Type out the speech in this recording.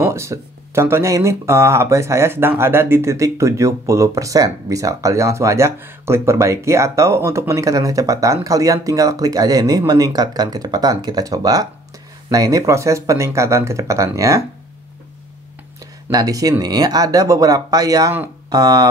Contohnya ini HP saya sedang ada di titik 70%. Bisa kalian langsung aja klik perbaiki, atau untuk meningkatkan kecepatan kalian tinggal klik aja ini meningkatkan kecepatan. Kita coba. Nah, ini proses peningkatan kecepatannya. Nah, di sini ada beberapa yang